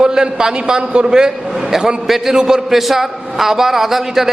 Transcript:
বললেন পানি পান করবে, এখন পেটের উপর প্রেসার, আবার আধা লিটার।